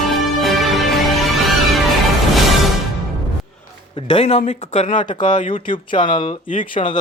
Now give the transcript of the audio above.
Dynamic Karnataka YouTube channel ಈ ಕ್ಷಣದ.